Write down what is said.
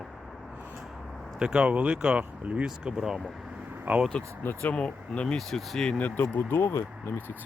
Така велика львівська брама. А от на місці цієї недобудови, на місці.